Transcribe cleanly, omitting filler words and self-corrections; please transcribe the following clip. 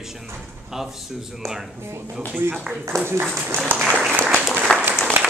Of Susan Lerner. Before Susan.